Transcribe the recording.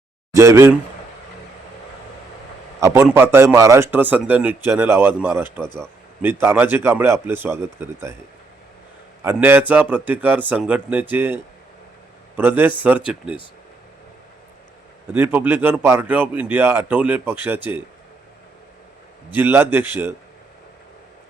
जय भीम. आपण पाहताय महाराष्ट्र संध्या news channel, आवाज महाराष्ट्राचा. मी तानाजी कांबळे आपले स्वागत करीत आहे. अन्यायाचा प्रतिकार संघटनेचे प्रदेश सरचिटणीस, Republican party of India Athawale पक्षाचे जिल्हाध्यक्ष.